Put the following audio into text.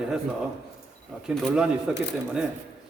해서 긴 논란이 있었기 때문에.